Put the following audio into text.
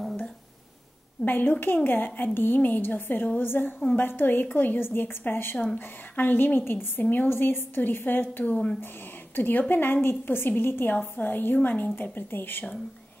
By looking at the image of a rose, Umberto Eco used the expression unlimited semiosis to refer to the open-ended possibility of human interpretation.